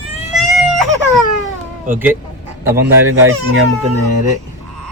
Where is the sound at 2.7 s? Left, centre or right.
Centre.